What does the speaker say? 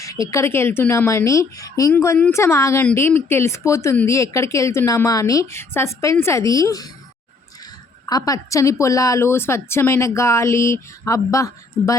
ఎక్కడికి వెళ్తున్నామని. ఇంకొంచెం ఆగండి, మీకు తెలిసిపోతుంది ఎక్కడికి వెళ్తున్నామా అని. సస్పెన్స్ అది. ఆ పచ్చని పొలాలు, స్వచ్ఛమైన గాలి, అబ్బా.